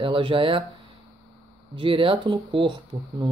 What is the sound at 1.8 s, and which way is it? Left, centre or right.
Speech, right.